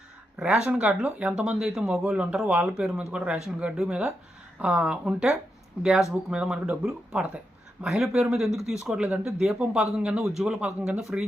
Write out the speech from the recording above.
Ration కార్డులో ఎంతమంది అయితే మగోళ్ళు ఉంటారో వాళ్ళ పేరు మీద కూడా రేషన్ కార్డు మీద ఉంటే గ్యాస్ బుక్ మీద మనకు డబ్బులు పడతాయి. మహిళ పేరు మీద ఎందుకు తీసుకోవట్లేదంటే దీపం పథకం కింద, ఉజ్వల పథకం కింద ఫ్రీ.